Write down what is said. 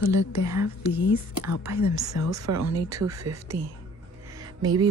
So look, they have these out by themselves for only $2.50. Maybe